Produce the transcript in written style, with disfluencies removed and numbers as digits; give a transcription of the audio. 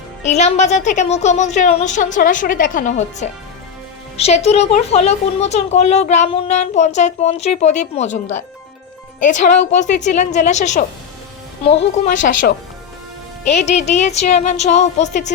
ইলামবাজার থেকে মুখ্যমন্ত্রীর অনুষ্ঠান সরাসরি দেখানো হচ্ছে। সেতুর ওপর ফলক উন্মোচন করল গ্রাম উন্নয়ন পঞ্চায়েত মন্ত্রী প্রদীপ মজুমদার। এছাড়া উপস্থিত ছিলেন জেলা শাসক, মহকুমা শাসক, এডিডিএ চেয়ারম্যান সহ উপস্থিত।